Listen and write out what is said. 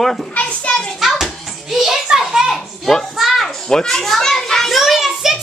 I have 7. Ow! He hit my head. What? 5. What's? I have 7. No, he has 6.